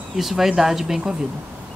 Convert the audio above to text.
Isso vai dar de bem com a vida.